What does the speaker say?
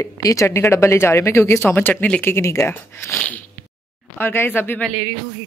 ये चटनी का डब्बा ले जा रही हूँ मैं, क्योंकि सोमन चटनी लेके के नहीं गया। और गाइज अभी मैं ले रही हूँ।